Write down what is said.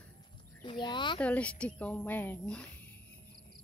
Iya. Tulis di komen.